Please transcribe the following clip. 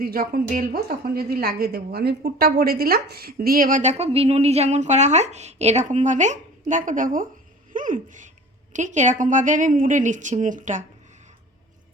যখন বেলবো তখন যদি লাগে দেবো। আমি পুরটা ভরে দিলাম, দিয়ে এবার দেখো বিনুনি যেমন করা হয় এরকমভাবে, দেখো দেখো, ঠিক এরকমভাবে আমি মুড়ে নিচ্ছি মুখটা।